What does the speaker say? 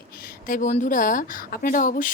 তাই বন্ধুরা, আপনারা অবশ্যই।